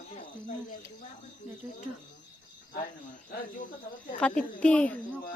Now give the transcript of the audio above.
Qab tiag tiag.